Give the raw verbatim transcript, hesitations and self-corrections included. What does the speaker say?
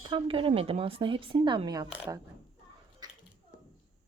Tam göremedim aslında. Hepsinden mi yapsak?